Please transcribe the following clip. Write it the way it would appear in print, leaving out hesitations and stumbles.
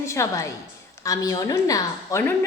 সবাই? আমি অনন্যা, অনন্যা।